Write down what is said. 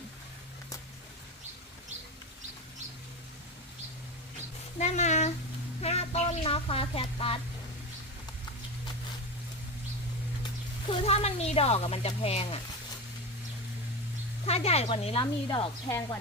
ได้มา5ต้นนะคะแคคตัส คือถ้ามันมีดอกอะมันจะแพงอะ ถ้าใหญ่กว่านี้แล้วมีดอกแพงกว่า